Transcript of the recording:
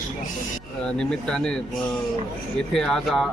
निमित्ताने येथे आज.